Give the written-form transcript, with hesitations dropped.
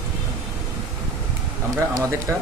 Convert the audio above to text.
আমরা আমাদেরটা।